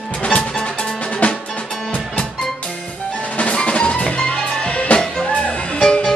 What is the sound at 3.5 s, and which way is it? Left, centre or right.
Music, left.